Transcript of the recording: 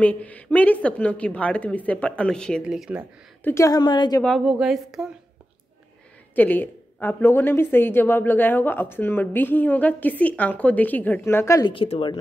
में मेरे सपनों की भारत विषय पर अनुच्छेद लिखना। तो क्या हमारा जवाब होगा इसका? चलिए, आप लोगों ने भी सही जवाब लगाया होगा, option number B ही होगा, किसी आंखों देखी घटना का लिखित वर्णन।